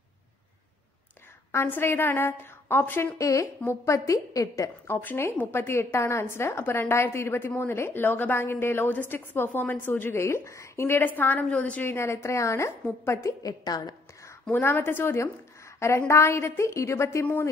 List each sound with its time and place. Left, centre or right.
1.5 s a woman's voice: left
3.2 s a woman's voice: left
4.8 s a woman's voice: left
11.8 s a woman's voice: left
13.4 s a woman's voice: left
14.5 s a woman's voice: left